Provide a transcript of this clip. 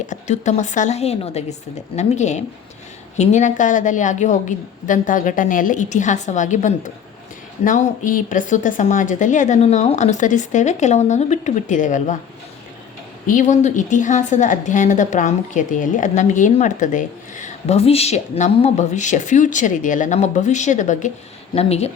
ಅತ್ಯುತ್ತಮ ಸಲಹೆಯನ್ನು ಒದಗಿಸ್ತದೆ. ನಮಗೆ ಹಿಂದಿನ ಕಾಲದಲ್ಲಿ ಆಗಿ ಹೋಗಿದ್ದಂಥ ಘಟನೆಯೆಲ್ಲ ಇತಿಹಾಸವಾಗಿ ಬಂತು. ನಾವು ಈ ಪ್ರಸ್ತುತ ಸಮಾಜದಲ್ಲಿ ಅದನ್ನು ನಾವು ಅನುಸರಿಸ್ತೇವೆ, ಕೆಲವೊಂದನ್ನು ಬಿಟ್ಟು ಬಿಟ್ಟಿದ್ದೇವೆ ಅಲ್ವಾ? ಈ ಒಂದು ಇತಿಹಾಸದ ಅಧ್ಯಯನದ ಪ್ರಾಮುಖ್ಯತೆಯಲ್ಲಿ ಅದು ನಮಗೇನು ಮಾಡ್ತದೆ? ಭವಿಷ್ಯ, ನಮ್ಮ ಭವಿಷ್ಯ, ಫ್ಯೂಚರ್ ಇದೆಯಲ್ಲ, ನಮ್ಮ ಭವಿಷ್ಯದ ಬಗ್ಗೆ ನಮಗೆ.